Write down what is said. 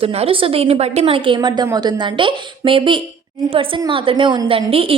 So దీన్ని బట్టి మనకి ఏమర్థం అవుతుందంటే మేబీ 10% మాత్రమే ఉందండి.